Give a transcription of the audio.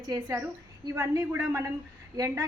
చేశారు. ఇవన్నీ కూడా మనం ఎండా.